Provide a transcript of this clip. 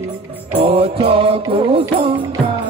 ପଛକୁ ଶଙ୍କା।